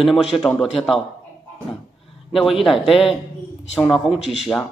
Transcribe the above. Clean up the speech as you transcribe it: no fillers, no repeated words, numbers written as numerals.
Nej muab siab rau dua thiaj tau. Nej ua ib daim teb xyoo no qoob tsis siav.